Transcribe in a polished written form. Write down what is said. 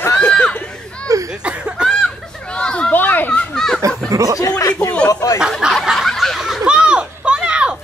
This is boring. Pull, pull. Pull! Pull now!